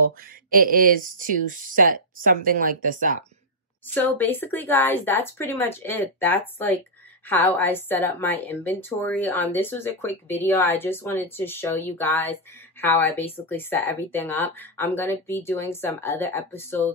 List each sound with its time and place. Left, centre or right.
0.5 s speech: right
3.9 s a woman's voice: centre